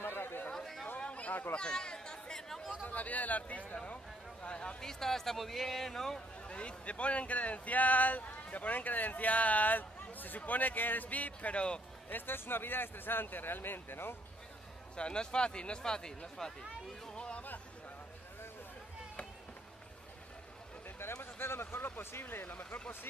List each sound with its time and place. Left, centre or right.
0.0 s chatter: left
0.5 s chatter: centre
0.9 s a sound: left
1.5 s speech: left
2.8 s a man's voice: left
4.8 s speech: centre
6.4 s speech: left
11.5 s speech: left
12.1 s speech: left
15.0 s speech: left
17.1 s speech: left
21.0 s speech: left